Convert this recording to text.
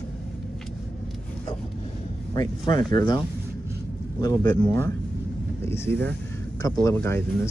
Oh, right in front of here though, a little bit more that you see there. A couple little guys in this.